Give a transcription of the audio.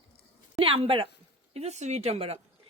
പിന്നെ അമ്പഴം, ഇത് സ്വീറ്റ് അമ്പഴം.